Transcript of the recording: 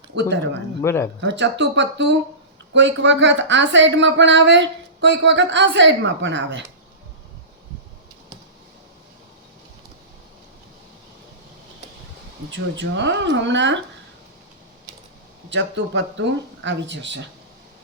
ઉતરવાનું. બરાબર. હવે ચત્તુ પત્તું કોઈક વખત આ સાઈડમાં પણ આવે, કોઈક વખત આ સાઈડમાં પણ આવે. જોજો, હમણાં ચત્તુ પત્તું આવી જશે.